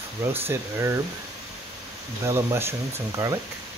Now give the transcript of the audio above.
Roasted herb, bella mushrooms, and garlic.